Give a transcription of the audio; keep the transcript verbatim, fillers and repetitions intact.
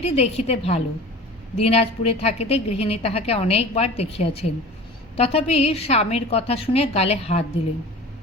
দেখিতে ভালো। দিনাজপুরে থাকিতে গৃহিণী তাহাকে অনেকবার দেখিয়াছেন, তথাপি স্বামীর কথা শুনে গালে হাত দিলেন।